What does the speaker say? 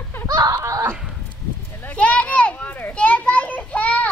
Oh. Shannon, stand by yourself.